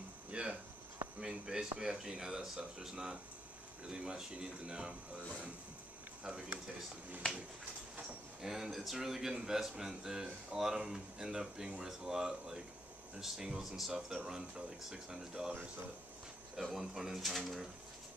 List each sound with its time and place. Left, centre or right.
0.3 s a sound: right
1.2 s speech: centre
6.2 s speech: right
8.4 s speech: centre
16.7 s speech: centre